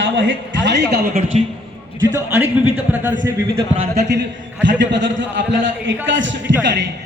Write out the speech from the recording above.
नाव आहे थाळी गावाकडची, जिथं अनेक विविध प्रकारचे विविध प्रांतातील खाद्यपदार्थ आपल्याला एकाच ठिकाणी.